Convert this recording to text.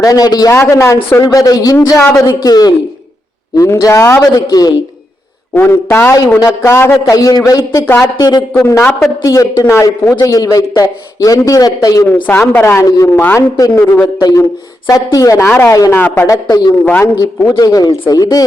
உடனடியாக நான் சொல்வதை இன்றாவது கேள், இன்றாவது கேள். உன் தாய் உனக்காக கையில் வைத்து காத்திருக்கும் 48 நாள் பூஜையில் வைத்த எந்திரத்தையும் சாம்பராணியும் ஆண் பெண் உருவத்தையும் சத்திய நாராயணா படத்தையும் வாங்கி பூஜைகள் செய்து.